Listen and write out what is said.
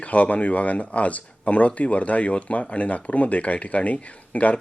हवामान विभागानं आज अमरावती, वर्धा, यवतमाळ आणि नागपूरमध्ये काही ठिकाणी.